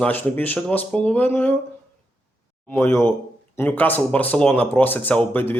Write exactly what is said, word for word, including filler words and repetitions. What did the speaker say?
Значно більше два з половиною. Думаю, Ньюкасл Барселона проситься обидві.